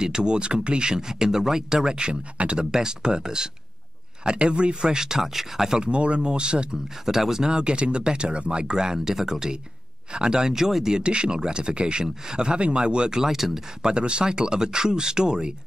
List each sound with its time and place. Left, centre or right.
0.0 s speech: right
2.3 s speech: right
2.6 s speech: right
4.2 s speech: right
4.9 s speech: right
5.2 s speech: centre
5.8 s speech: right
7.1 s speech: centre
7.4 s speech: right
11.0 s speech: right
12.5 s speech: right
13.2 s speech: centre
13.8 s speech: right